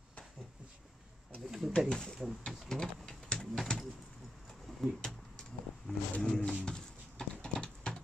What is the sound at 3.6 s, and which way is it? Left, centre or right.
Bird, centre.